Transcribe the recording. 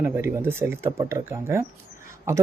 வரி வந்து செலுத்தப்பட்டிருக்காங்க.